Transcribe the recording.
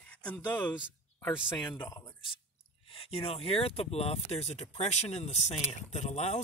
And those are sand dollars. You know, here at the bluff, there's a depression in the sand that allows